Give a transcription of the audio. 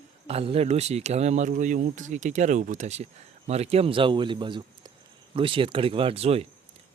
હાલ લે ડોશી કે હવે મારું રોયું ઊંટ કે ક્યારે ઊભું થશે, મારે કેમ જવું ઓલી બાજુ? ડોશીએ ઘડીક વાટ જોઈ.